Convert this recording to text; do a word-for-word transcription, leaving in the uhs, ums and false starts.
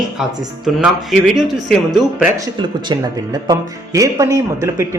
ఆశిస్తున్నాం. ఈ వీడియో చూసే ముందు ప్రేక్షకులకు చిన్న విన్నపం. ఏ పని మొదలుపెట్టిన.